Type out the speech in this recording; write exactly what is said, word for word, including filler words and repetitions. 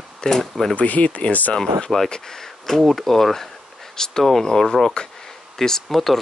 Then when we hit in some like wood or stone or rock, this motor.